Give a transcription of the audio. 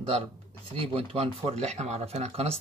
ضرب 3.14 اللي إحنا معرفينها constant.